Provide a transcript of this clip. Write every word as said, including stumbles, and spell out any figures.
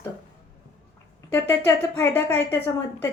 तर त्याच्याचा फायदा काय त्याचा?